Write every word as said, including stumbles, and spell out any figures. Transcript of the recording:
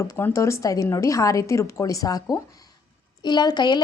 ರುಬ್ಕೊಂಡು ತೋರಿಸ್ತಾ ಇದ್ದೀನಿ ನೋಡಿ, ಆ ರೀತಿ ರುಬ್ಕೊಳ್ಳಿ ಸಾಕು. ಇಲ್ಲ ಕೈಯಲ್ಲೇ.